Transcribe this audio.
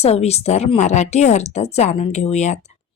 सविस्तर मराठी अर्थ जाणून घेऊयात.